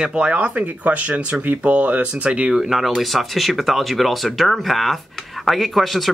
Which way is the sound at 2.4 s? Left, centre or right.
Centre.